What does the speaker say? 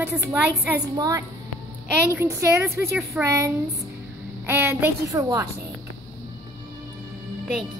Much as likes as you want. And you can share this with your friends. And thank you for watching. Thank you.